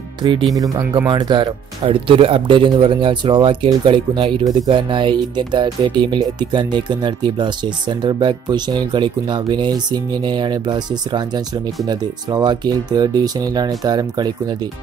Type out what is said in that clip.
3 ടീമിലും അംഗമാണ് താരം. അടുത്തൊരു അപ്ഡേറ്റ് എന്ന് പറഞ്ഞാൽ സ്ലോവാക്യയിൽ കളിക്കുന്ന 20-കാരനായ ഇന്ത്യൻ താരത്തെ ടീമിൽ എത്തിക്കാൻ നീക്കം നടത്തി ബ്ലാസ്റ്റേഴ്സ്. സെൻട്രൽ ബാക്ക് പൊസിഷനിൽ കളിക്കുന്ന വിനയ് സിംഗിനെയാണ് ബ്ലാസ്റ്റേഴ്സ് റാഞ്ചാൻ ശ്രമിക്കുന്നത്. സ്ലോവാക്യയിൽ തേർഡ് ഡിവിഷനിലാണ് താരം കളിക്കുന്നത്.